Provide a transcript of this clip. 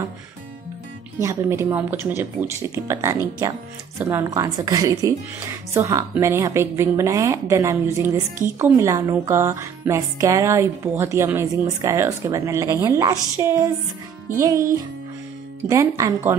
यहाँ पे मेरी मॉम कुछ मुझे पूछ रही थी, पता नहीं क्या, सो मैं उनको आंसर कर रही थी। सो हाँ, मैंने यहाँ पे एक विंग बनाया है। Then I am using this Kiko Milano का मैस्कैरा, ये बहुत ही अमेजिंग मस्कैरा। उसके बाद मैंने लगाई है लैशेज, यही। Then I am.